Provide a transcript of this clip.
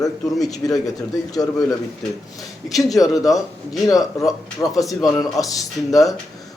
Durumu 2-1'e getirdi. İlk yarı böyle bitti. İkinci yarıda yine Rafa Silva'nın asistinde.